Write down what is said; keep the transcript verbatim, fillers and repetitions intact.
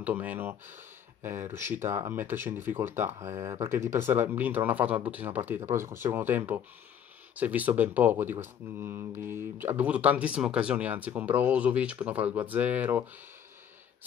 Quantomeno è riuscita a metterci in difficoltà, eh, perché di per sé l'Inter non ha fatto una bruttissima partita, però nel secondo tempo si è visto ben poco di quest- di, abbiamo avuto tantissime occasioni, anzi con Brozovic, potevamo fare il due a zero.